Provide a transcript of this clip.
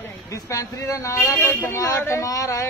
Dispensary दे नाल ऐ, कोई बमार ठमार आए।